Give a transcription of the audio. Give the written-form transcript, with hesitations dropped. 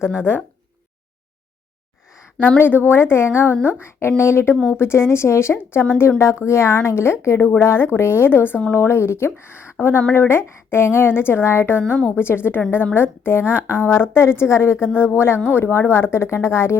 നമ്മൾ ഇതുപോലെ തേങ്ങ ഒന്ന് എണ്ണയിലിട്ട് മൂപ്പിച്ചതിന് ശേഷം ചമ്മന്തി ഉണ്ടാക്കുകയാണെങ്കിൽ കേടുകൂടാതെ കുറേ ദിവസങ്ങളോളം ഇരിക്കും. അപ്പോൾ നമ്മളിവിടെ തേങ്ങയൊന്ന് ചെറുതായിട്ടൊന്ന് മൂപ്പിച്ചെടുത്തിട്ടുണ്ട്. നമ്മൾ തേങ്ങ വറുത്തരച്ച് കറി വെക്കുന്നത് പോലെ അങ്ങ് ഒരുപാട് വറുത്തെടുക്കേണ്ട കാര്യം.